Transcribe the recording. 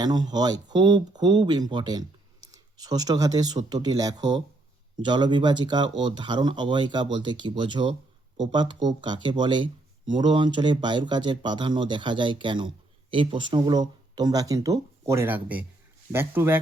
কেন হয়? খুব খুব ইম্পর্টেন্ট। ষষ্ঠ ঘাতের সূত্রটি লেখো। জলবিভাজিকা ও ধারণ অববাহিকা বলতে কী বোঝো? প্রপাত কূপ কাকে বলে? মরু অঞ্চলে বায়ুর কাজের প্রাধান্য দেখা যায় কেন? এই প্রশ্নগুলো তোমরা কিন্তু করে রাখবে। Back to back.